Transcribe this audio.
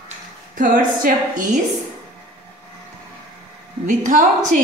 Third step is, without